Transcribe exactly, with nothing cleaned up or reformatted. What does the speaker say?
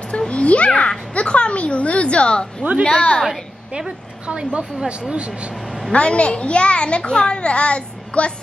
Yeah, they call me loser. What did they call it? They were calling both of us losers. And yeah, and they called us.